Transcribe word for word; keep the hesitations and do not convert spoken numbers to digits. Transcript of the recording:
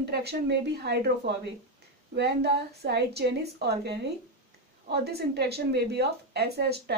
Interaction may be hydrophobic when the side chain is organic, or this interaction may be of S S type.